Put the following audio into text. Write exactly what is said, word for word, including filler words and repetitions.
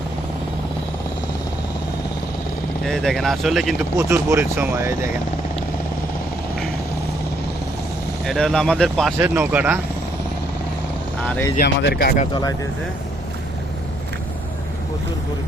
এই দেখেন, আসলে কিন্তু প্রচুর পরিশ্রম হয়। এই দেখেন, এটা হলো আমাদের পাশের নৌকাটা, আর এই যে আমাদের কাকা চালাইতেছে। প্রচুর পরিশ্রম।